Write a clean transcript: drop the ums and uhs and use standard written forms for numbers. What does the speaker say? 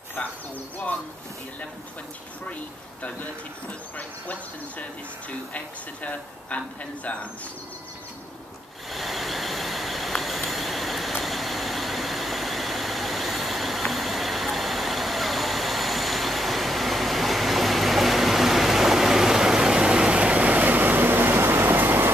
Platform 1 for the 11:23 diverted First Great Western service to Exeter and Penzance.